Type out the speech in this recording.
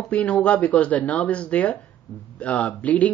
Pen होगा because the nerve is there, bleeding.